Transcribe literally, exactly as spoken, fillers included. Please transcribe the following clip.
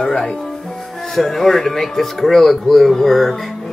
Alright, so in order to make this Gorilla Glue work,